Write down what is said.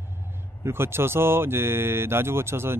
거쳐서 이제 나주 거쳐서.